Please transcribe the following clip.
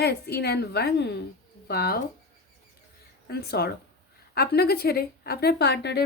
Yes, yin and yang, wow, and sorrow. আপনাকে ছেড়ে আপনার পার্টনারের।